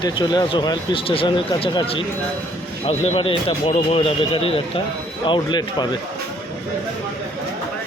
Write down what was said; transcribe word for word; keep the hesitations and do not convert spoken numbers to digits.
চলে আসো হোয়াইলপি স্টেশনের কাছাকাছি, আসলে পারে এটা বড় ময়রা বেকারির একটা আউটলেট পাবে।